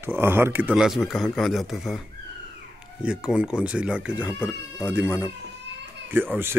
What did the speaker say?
तो आहार की तलाश में कहाँ कहाँ जाता था, ये कौन कौन से इलाके जहाँ पर आदि मानव के अवशेष।